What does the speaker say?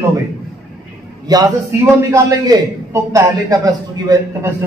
लोगे। यहां से C1 निकाल लेंगे तो पहले कैपेसिटर की कैपेसिटेंस।